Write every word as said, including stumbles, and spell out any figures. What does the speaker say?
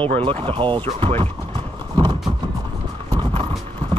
Over and look at the holes real quick.